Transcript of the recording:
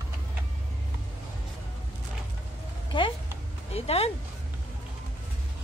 Okay, you done?